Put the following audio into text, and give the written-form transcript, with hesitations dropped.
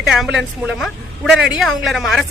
Ambulance மூலமா உடனடியாக அவங்கள நம்ம அரசு.